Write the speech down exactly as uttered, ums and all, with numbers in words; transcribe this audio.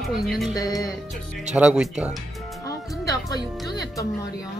하고 있는데. 잘하고 있다. 아, 근데 아까 육 등 했단 말이야.